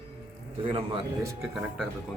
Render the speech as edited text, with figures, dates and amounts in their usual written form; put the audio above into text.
ಜೊತೆಗೆ ನಮ್ಮ ದೇಶಕ್ಕೆ ಕನೆಕ್ಟ್ ಆಗಬೇಕು.